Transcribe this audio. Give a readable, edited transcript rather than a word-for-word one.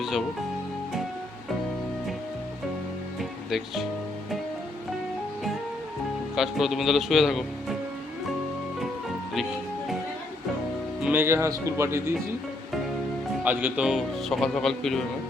যাবো, দেখছি। কাজ করো তুমি, তাহলে শুয়ে থাকো। মেয়েকে হ্যাঁ স্কুল পাঠিয়ে দিয়েছি, আজকে তো সকাল সকাল ফিরবে মেয়ে।